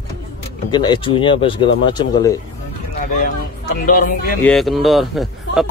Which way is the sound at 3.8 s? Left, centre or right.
Left.